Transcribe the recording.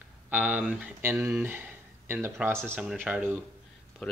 And in the process, I'm going to try to put